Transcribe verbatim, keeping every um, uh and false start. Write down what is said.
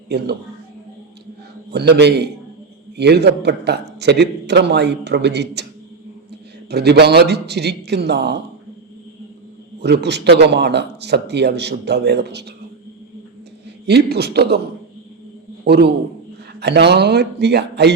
എന്നും മുന്നമേ എഴുതപ്പെട്ട ചരിത്രമായി പ്രവചിച്ച് പ്രതിപാദിച്ചിരിക്കുന്ന ഒരു പുസ്തകമാണ് സത്യവിശുദ്ധ വേദപുസ്തകം. ഈ പുസ്തകം ഒരു അനാത്മീയ.